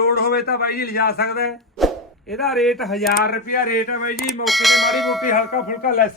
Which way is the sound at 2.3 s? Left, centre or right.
Centre.